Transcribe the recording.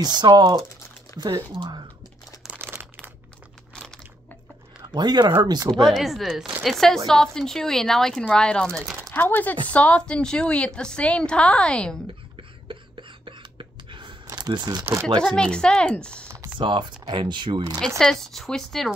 Saw that. Why you got to hurt me so bad? What is this? It says soft and chewy, and now I can ride on this. How is it soft and chewy at the same time? This is perplexing. It doesn't make sense. Soft and chewy. It says twisted